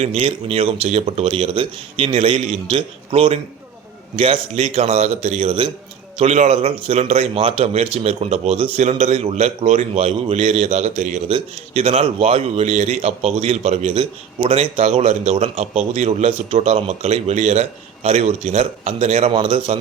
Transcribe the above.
நீர் விநியோகம் செய்யப்பட்டு வருகிறது. இந்நிலையில் இன்று chlorine case league ஆனதாக தெரிகிறது. தொழிலாளர்கள் சிலிண்டரை மாற்ற முயற்சி மேற்கொண்ட போது சிலிண்டரில் உள்ள குளோரின் வாயு வெளியேறியதாக தெரிகிறது. இதனால் வாயு வெளியேறி அப்பகுதியில் பரவியது. உடனே தகவல் அறிந்தவுடன் அப்பகுதியில் உள்ள சுற்றுவட்டார மக்களை வெளியேற அறிவுறுத்தினர். அந்த நேரமானது.